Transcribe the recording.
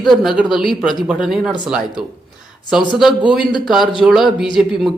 ಬೀದರ್ ನಗರದಲ್ಲಿ ಪ್ರತಿಭಟನೆ ನಡೆಸಲಾಯಿತು. ಸಂಸದ ಗೋವಿಂದ ಕಾರಜೋಳ, ಬಿಜೆಪಿ.